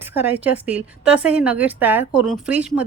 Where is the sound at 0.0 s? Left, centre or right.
Centre.